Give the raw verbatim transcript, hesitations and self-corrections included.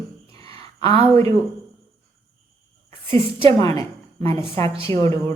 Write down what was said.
ആ ഒരു സിസ്റ്റമാണ് മനസാക്ഷിയോടുകൂടി.